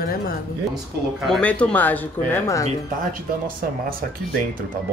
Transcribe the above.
Né, Mago? Vamos colocar momento aqui, mágico, né, Mago? Metade da nossa massa aqui dentro, tá bom?